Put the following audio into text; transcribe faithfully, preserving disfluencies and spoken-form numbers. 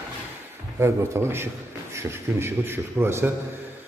Hər bir otağa işıq düşür, gün işığı düşür. Bura isə